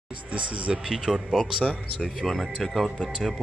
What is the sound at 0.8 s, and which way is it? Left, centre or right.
Speech, centre.